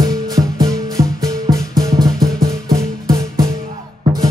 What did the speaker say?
(no speech)